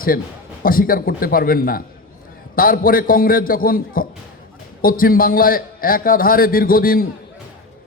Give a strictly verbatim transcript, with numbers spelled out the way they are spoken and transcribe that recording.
অস্বীকার করতে পারবেন না। তারপরে কংগ্রেস যখন পশ্চিম বাংলায় একাধারে দীর্ঘদিন।